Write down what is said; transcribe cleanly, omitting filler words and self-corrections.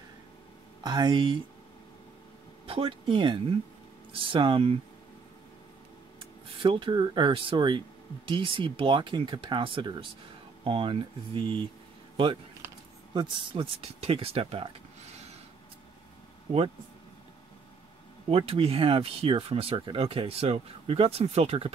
I put in some DC blocking capacitors on the, well, let's take a step back. What do we have here from a circuit? Okay, so we've got some filter